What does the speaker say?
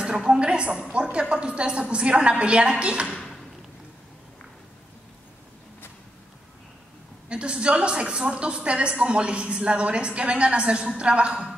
Nuestro Congreso. ¿Por qué? Porque ustedes se pusieron a pelear aquí. Entonces yo los exhorto a ustedes como legisladores que vengan a hacer su trabajo.